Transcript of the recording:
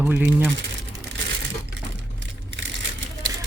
Гоління.